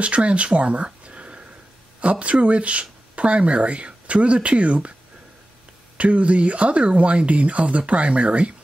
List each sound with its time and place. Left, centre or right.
0.0 s speech: right
5.9 s speech: right